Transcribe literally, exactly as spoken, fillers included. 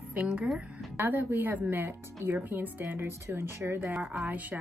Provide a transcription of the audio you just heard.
Finger. Now that we have met European standards to ensure that our eyeshadow